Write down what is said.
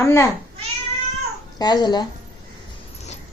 थांब ना, काय झालं?